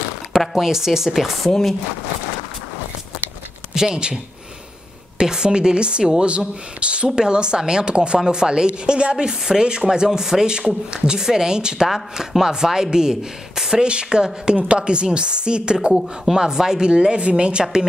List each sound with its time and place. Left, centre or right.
0.4 s speech: centre
3.7 s speech: centre
11.9 s speech: centre; by 17.8 s right